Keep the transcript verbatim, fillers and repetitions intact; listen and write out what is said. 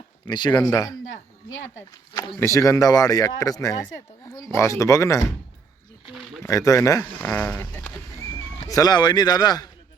निशिगंधा. निशिगंधा वाड ॲक्ट्रेस नाही. वास तो बघ ना, येतोय ना. हा, चला वहिनी, दादा.